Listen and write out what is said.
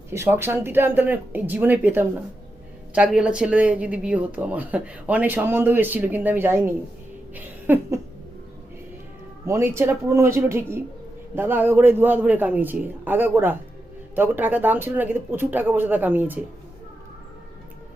সেই শখ শান্তিটা আমি তাহলে এই জীবনে পেতাম না। চাকরিওয়ালা ছেলে যদি বিয়ে হতো আমার। অনেক সম্বন্ধও এসেছিলো, কিন্তু আমি যাইনি। মনে ইচ্ছাটা পূরণ হয়েছিল ঠিকই। দাদা আগাগোড়ায় দুহাত ভরে কামিয়েছে, আগাগোড়া। তখন টাকা দাম ছিল না, কিন্তু প্রচুর টাকা পয়সা তা কামিয়েছে।